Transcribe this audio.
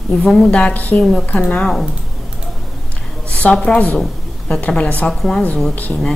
E vou mudar aqui o meu canal só pro azul, pra trabalhar só com azul aqui, né?